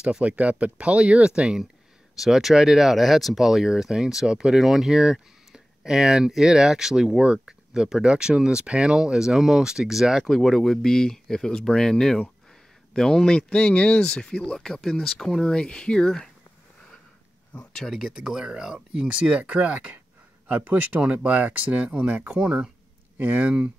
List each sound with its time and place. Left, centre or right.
0.2 s speech: right
2.1 s speech: centre
10.2 s speech: centre
15.4 s speech: centre
17.8 s speech: centre; by 22.4 s right
22.4 s speech: centre
23.1 s speech: right